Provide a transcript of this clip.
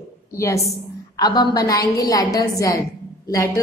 Yes, अब हम बनाएंगे letter Z. Letter.